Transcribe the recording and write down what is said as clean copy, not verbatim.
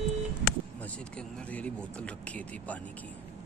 मस्जिद के अंदर ये बोतल रखी थी पानी की।